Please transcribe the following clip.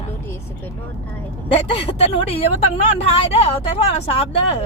ดูดีสิไปนอนไทย ได้แต่หนูดีอย่ามาต้องนอนทายเด้อเอาแต่โทรศัพท์เด้อ